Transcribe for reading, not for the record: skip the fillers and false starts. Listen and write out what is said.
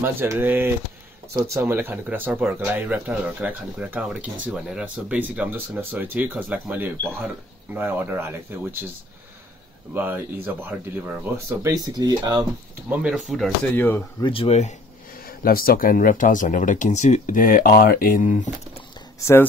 मान्छेहरूले सोध्छ मैले खानेकुरा सर्पहरूको लागि, रेप्टाइलहरूको लागि खानेकुरा कहाँबाट किन्छु भनेर। So basically I'm just gonna show it to you 'cause like मैले भर्खर नयाँ अर्डर हालेको थिएँ, which is हिजो भर्खर डेलिभर भयो। सो बेसिकली म मेरो फुडहरू चाहिँ यो रिजवे लाइभस्टक एन्ड रेप्टाइल्स भन्नेबाट किन्छु। They are in sales.